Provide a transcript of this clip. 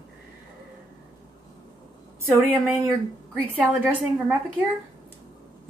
Sodium in your Greek salad dressing from Epicure?